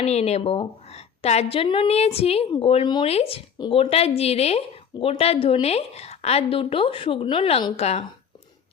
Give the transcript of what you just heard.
বানিয়ে নেব। তার জন্য নিয়েছি গোলমরিচ, গোটা জিরে, গোটা ধনে আর দুটো শুকনো লঙ্কা।